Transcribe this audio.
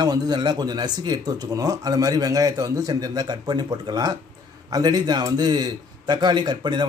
வந்து நல்லா கொஞ்சம் நசுக்கி எடுத்து வச்சுக்கணும். அந்த மாதிரி வெங்காயத்தை வந்து சின்ன சின்னதாக கட் பண்ணி போட்டுக்கலாம். ஆல்ரெடி நான் வந்து தக்காளி கட் பண்ணி தான்.